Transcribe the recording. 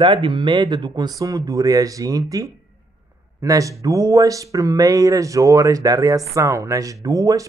Média do consumo do reagente nas duas primeiras horas da reação. Nas duas